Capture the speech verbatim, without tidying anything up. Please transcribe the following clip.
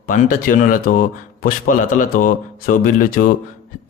పంట చేనులతో పుష్పలతలతో శోభిల్లుచు.